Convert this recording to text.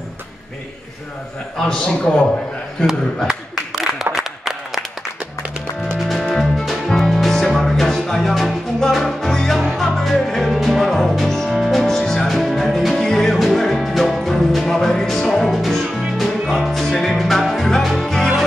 Anssi K. Kyrpä. Se marjasta ja kumartui ja ameen helma nous, mun sisälläni kiehuen jo kuuma veri sous. Kun katselin mä yhä.